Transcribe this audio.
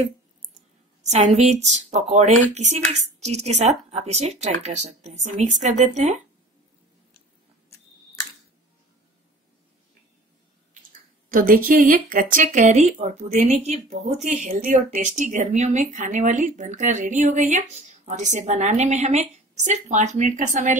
Sandwich, पकौड़े, किसी भी चीज के साथ आप इसे ट्राई कर सकते हैं। इसे मिक्स कर देते हैं। तो देखिए ये कच्चे कैरी और पुदीने की बहुत ही हेल्दी और टेस्टी गर्मियों में खाने वाली बनकर रेडी हो गई है। और इसे बनाने में हमें सिर्फ 5 मिनट का समय।